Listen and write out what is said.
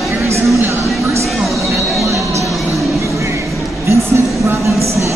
Arizona, first call to mat 1, gentlemen. Vincent Robinson.